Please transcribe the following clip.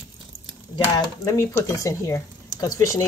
Guys, let me put this in here because fish and